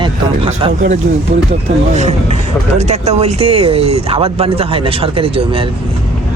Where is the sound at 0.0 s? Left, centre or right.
Centre.